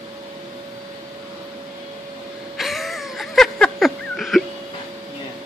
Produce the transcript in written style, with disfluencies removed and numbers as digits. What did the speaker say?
Nie.